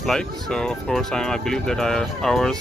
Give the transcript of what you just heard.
Like. So of course I believe that ours.